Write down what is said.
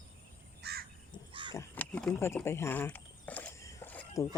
ค่ะพี่กุ้งก็จะไปหา ตรง